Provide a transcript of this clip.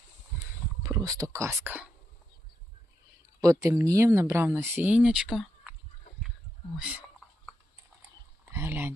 Просто казка. Потемнів, набрав насіннячка. Ось. Глянь.